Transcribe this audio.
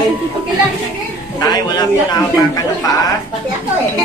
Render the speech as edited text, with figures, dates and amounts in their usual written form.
Okay lang, sige. Tay, wala po naapakan ng paa. Pati ako eh.